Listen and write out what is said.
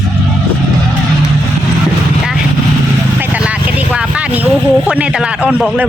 จ้ะ ไปตลาดกันดีกว่าป้านี่โอ้โหคนในตลาดออนบอกเลย